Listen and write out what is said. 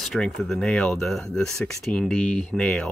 Strength of the nail, the 16D nail.